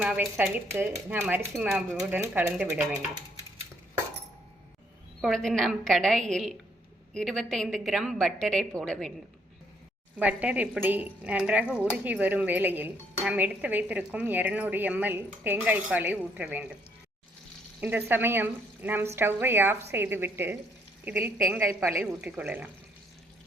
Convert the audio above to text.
மாவை சலித்து நாம் அரிசி மாவுடன் கலந்து விட வேண்டும். இப்பொழுது நாம் கடாயில் 25 கிராம் பட்டரை போட வேண்டும். பட்டர் இப்படி நன்றாக உருகி வரும் வேளையில் நாம் எடுத்து வைத்திருக்கும் 200 ml தேங்காய் பாலை ஊற்ற வேண்டும். இந்த சமயம் நாம் ஸ்டவ்வை ஆஃப் செய்துவிட்டு இதில் தேங்காய் பாலை ஊற்றிக்கொள்ளலாம்.